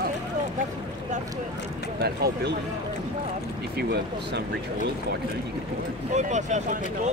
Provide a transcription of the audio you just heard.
That whole building, if you were some rich oil tycoon, you could buy it.